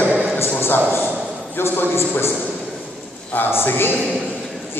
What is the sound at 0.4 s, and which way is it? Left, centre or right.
A man's voice, left.